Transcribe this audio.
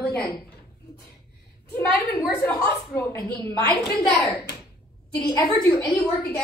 Again. He might have been worse in a hospital. And he might have been better. Did he ever do any work again?